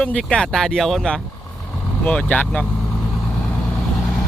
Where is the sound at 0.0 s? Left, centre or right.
Centre.